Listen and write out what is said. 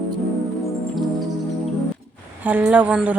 Hello বন্ধুরা।